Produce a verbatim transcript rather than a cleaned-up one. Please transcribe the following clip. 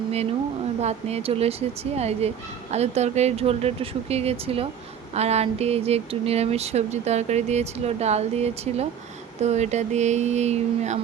Menu, ভাত নিয়ে চলে এসেছি। আর এই যে আলুর তরকারির ঝোলটা একটু শুকিয়ে গেছিলো, আর আন্টি এই যে একটু নিরামিষ সবজি তরকারি দিয়েছিল, ডাল দিয়েছিল, তো এটা দিয়েই।